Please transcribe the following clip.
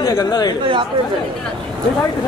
गंदा साइड।